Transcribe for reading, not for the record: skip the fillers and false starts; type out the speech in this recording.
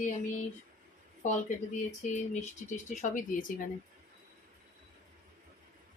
আমি ফল কেটে দিয়েছি, মিষ্টি টিষ্টি সবই দিয়েছি এখানে।